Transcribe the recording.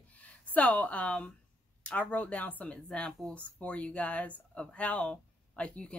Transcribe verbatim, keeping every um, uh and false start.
So um, I wrote down some examples for you guys of how like you can.